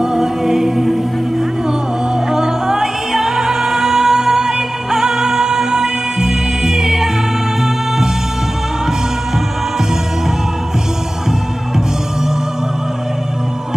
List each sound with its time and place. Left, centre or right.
0.0 s music: centre
2.3 s music: centre